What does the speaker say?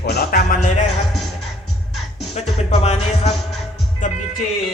หัวเราะตามมันเลยได้ครับ ก็จะเป็นประมาณนี้ครับ กับดีเจ